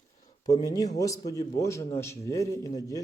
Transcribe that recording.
Помяни, Господи Боже наш, в вере и надежде.